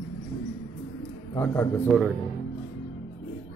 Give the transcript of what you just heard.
காக்காக்கு சோறு வைக்கணும்.